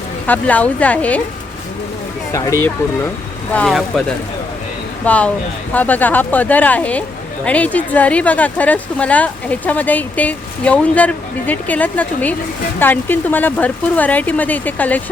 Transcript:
हा ब्लाऊज आहे. साडी आहे पूर्ण आणि हा पदर आहे. वाव, हा बघा, हा पदर आहे आणि याची जरी बघा. खरंच तुम्हाला ह्याच्यामध्ये इथे येऊन जर व्हिजिट केलं ना तुम्ही, तर आणखीन तुम्हाला भरपूर व्हरायटीमध्ये इथे कलेक्शन.